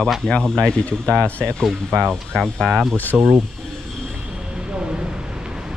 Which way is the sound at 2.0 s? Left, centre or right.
Centre.